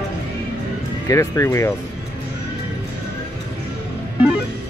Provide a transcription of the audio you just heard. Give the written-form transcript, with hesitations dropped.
Get us 3 wheels.